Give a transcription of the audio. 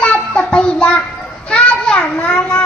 पहिला हा घ्या माना.